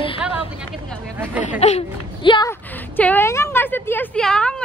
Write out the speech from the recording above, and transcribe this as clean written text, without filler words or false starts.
Kalau penyakit nggak gue. Ya, ceweknya nggak setia-setia amat.